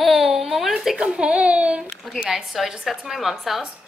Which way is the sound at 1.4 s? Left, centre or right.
Right.